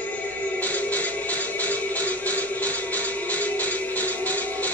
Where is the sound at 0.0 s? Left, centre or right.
Centre.